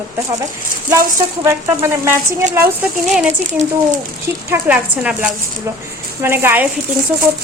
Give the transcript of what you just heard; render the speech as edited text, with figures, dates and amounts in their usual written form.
করতে হবে। ব্লাউজটা খুব একটা মানে ম্যাচিংয়ের ব্লাউজ তো কিনে এনেছি, কিন্তু ঠিকঠাক লাগছে না ব্লাউজগুলো, মানে গায়ে ফিটিংসও করতে।